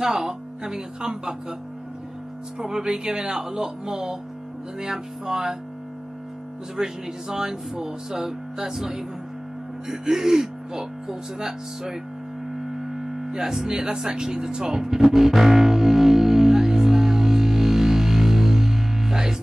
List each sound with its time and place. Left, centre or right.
0.0 s speech: centre
2.6 s speech: centre
6.8 s speech: centre
12.5 s a sound: centre
13.9 s speech: centre
15.0 s music: centre